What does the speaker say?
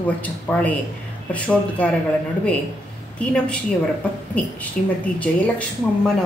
ಚಪ್ಪಾಳೆ ಹರ್ಷೋದ್ಗಾರಗಳ ನಡುವೆ ತೀನಂಶ್ರೀಯವರ ಪತ್ನಿ ಶ್ರೀಮತಿ ಜಯಲಕ್ಷ್ಮಮ್ಮನವರ.